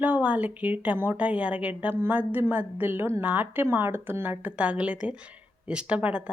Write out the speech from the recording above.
వాళ్ళకి టమోటా ఎర్రగడ్డ మధ్య మధ్యలో నాట్యం ఆడుతున్నట్టు తగిలితే ఇష్టపడతారు.